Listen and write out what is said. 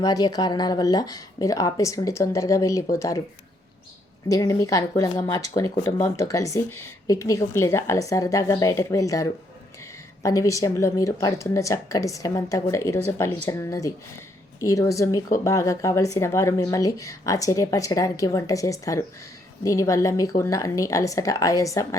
అనివార్య కారణాల వల్ల మీరు ఆఫీస్ నుండి తొందరగా వెళ్ళిపోతారు. దీనిని మీకు అనుకూలంగా మార్చుకొని కుటుంబంతో కలిసి పిక్నిక్ లేదా అలా సరదాగా బయటకు వెళ్తారు. పని విషయంలో మీరు పడుతున్న చక్కటి శ్రమ అంతా కూడా ఈరోజు ఫలించనున్నది. ఈరోజు మీకు బాగా కావలసిన వారు మిమ్మల్ని ఆశ్చర్యపరచడానికి వంట చేస్తారు. దీనివల్ల మీకు ఉన్న అన్ని అలసట, ఆయాసం.